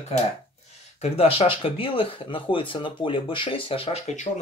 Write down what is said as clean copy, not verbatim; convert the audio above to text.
Такая, когда шашка белых находится на поле b6, а шашка черных